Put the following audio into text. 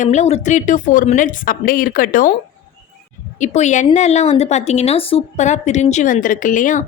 ஒரு 3 to 4 minutes அப்படியே இருக்கட்டும். இப்போ எண்ணெய்லாம் வந்து பார்த்திங்கன்னா சூப்பராக பிரிஞ்சு வந்திருக்கு இல்லையா?